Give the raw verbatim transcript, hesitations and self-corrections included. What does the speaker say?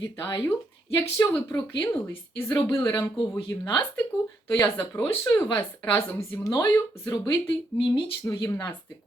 Вітаю! Якщо ви прокинулись і зробили ранкову гімнастику, то я запрошую вас разом зі мною зробити мімічну гімнастику.